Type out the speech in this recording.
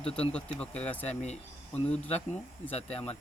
ঊর্ধ্বতন কর্তৃপক্ষের কাছে আমি অনুরোধ রাখবো যাতে আমার।